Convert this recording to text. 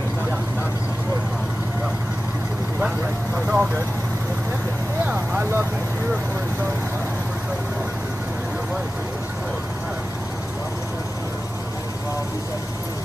It's all good. Yeah, I love each year for its own. You're right.